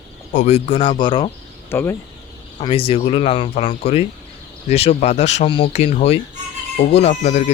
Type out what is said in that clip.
অভিজ্ঞ না বড়, তবে আমি যেগুলো লালন পালন করি, যেসব বাধার সম্মুখীন হই, ওগুলো আপনাদেরকে।